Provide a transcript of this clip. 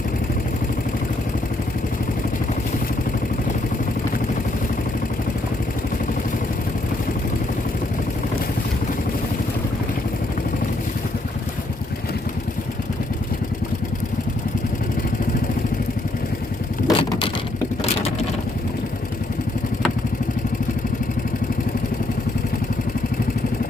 (no speech)